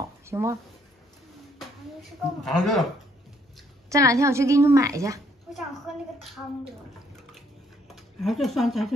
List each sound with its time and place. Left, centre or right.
0.2 s speech: centre
2.4 s speech: centre
3.9 s a woman's voice: centre
7.2 s drip: centre
7.9 s speech: centre